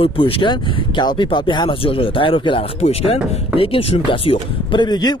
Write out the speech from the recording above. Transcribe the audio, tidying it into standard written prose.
Qo'yib qo'yishgan, kalpi palpi hammasi joy-joyida, tonirovkalarni qilib qo'yishgan, lekin shumkasi yo'q. Пробег i.